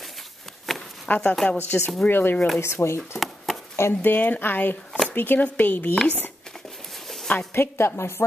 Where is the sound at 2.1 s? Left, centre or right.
Left.